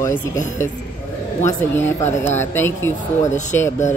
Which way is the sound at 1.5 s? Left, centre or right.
Centre.